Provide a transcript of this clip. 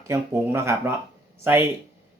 เครื่องปรุงเนาะครับเนาะใส่